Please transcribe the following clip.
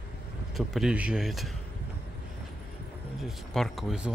Кто приезжает. Здесь парковая зона.